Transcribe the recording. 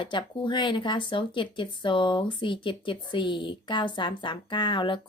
จับคู่ให้นะคะ 2772 4774 9339 แล้ว